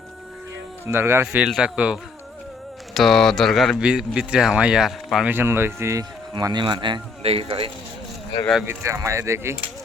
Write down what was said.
দরগার ফিল্ডটা খুব। তো দরগার ভিতরে হামাই আর পারমিশন লইছি, মানি মানে দেখি চাই দরগার ভিতরে হামাই দেখি।